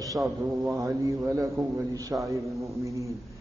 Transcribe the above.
أستغفر الله لي ولكم ولسائر المؤمنين.